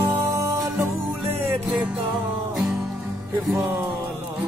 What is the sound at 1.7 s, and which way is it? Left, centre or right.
Music, centre.